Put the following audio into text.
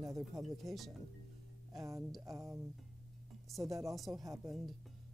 Another publication. And so that also happened.